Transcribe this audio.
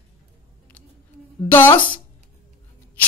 10।